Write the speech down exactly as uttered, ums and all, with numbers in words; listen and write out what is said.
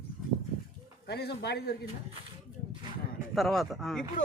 కనీసం బాడీ దొరికిందా? తర్వాత ఆ. ఇప్పుడు.